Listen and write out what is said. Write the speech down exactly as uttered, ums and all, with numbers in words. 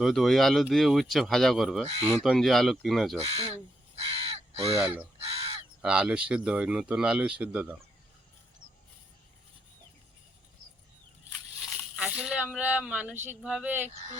তো ওই আলু দিয়ে উচ্ছে ভাজা করবে, নতুন যে আলু কিনেছো হুম। ওই আলু, আর আলু সিদ্ধ, ওই নতুন আলু সিদ্ধ দাও। আসলে আমরা মানসিকভাবে একটু।